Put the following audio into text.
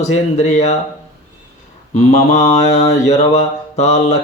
సేంద్రియ మమాయురవ తాళ్ళ.